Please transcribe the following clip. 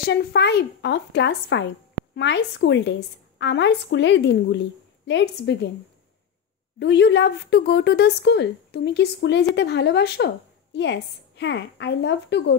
Lesson 5 of class 5, My School Days, আমার স্কুলের দিনগুলি। Let's begin. Do you love to go to the school? তুমি কি স্কুলে যেতে ভালোবাসো? ইয়েস, হ্যাঁ, I love to go.